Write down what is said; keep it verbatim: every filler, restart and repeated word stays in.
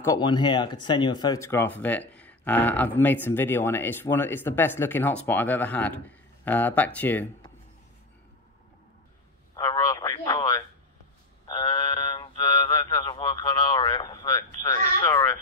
Got one here. I could send you a photograph of it. Uh, I've made some video on it. It's one. Of, it's the best looking hotspot I've ever had. Uh, back to you. A Raspberry Pi, and uh, that doesn't work on R F, but uh, it's R F.